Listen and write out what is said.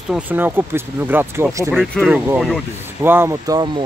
Se ne okupe ispred gradske opštine, drugo, ljudi. Vamo, tamo.